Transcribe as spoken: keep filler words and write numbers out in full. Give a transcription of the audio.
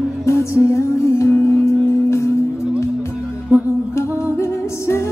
我只要你。往后余生。